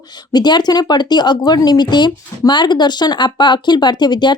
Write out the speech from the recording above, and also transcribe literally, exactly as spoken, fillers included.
વિદ્યાર્થીઓને પડતી અગવડ નિમિત્તે માર્ગદર્શન આપવા અખિલ ભારતીય વિદ્યાર્થી.